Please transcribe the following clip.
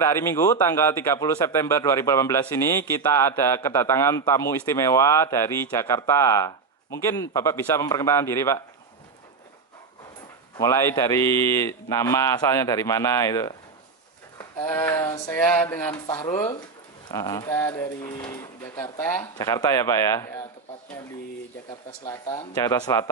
Hari Minggu tanggal 30 September 2018 ini kita ada kedatangan tamu istimewa dari Jakarta. Mungkin Bapak bisa memperkenalkan diri, Pak. Mulai dari nama, asalnya dari mana itu. Saya dengan Fahrul, kita dari Jakarta. Jakarta ya, Pak ya? Ya, tepatnya di Jakarta Selatan. Jakarta Selatan.